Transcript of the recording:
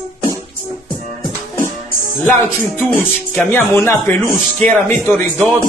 Lancio in touche, chiamiamo una peluche, schieramento ridotto.